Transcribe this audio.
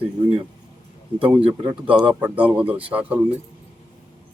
Union ఇంతకుముందు చెప్పినట్టు దాదాపు 1400 శాఖలు ఉన్నాయి.